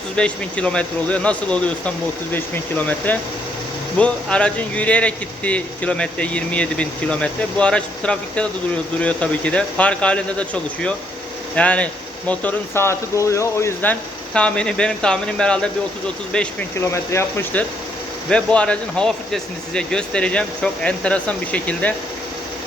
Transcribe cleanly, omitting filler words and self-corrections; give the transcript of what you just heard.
35 bin kilometre oluyor. Nasıl oluyor ustam bu 35 bin kilometre? Bu aracın yürüyerek gittiği kilometre 27 bin kilometre. Bu araç trafikte de duruyor tabii ki de. Park halinde de çalışıyor. Yani motorun saati doluyor. O yüzden benim tahminim herhalde bir 30-35 bin kilometre yapmıştır. Ve bu aracın hava filtresini size göstereceğim. Çok enteresan bir şekilde.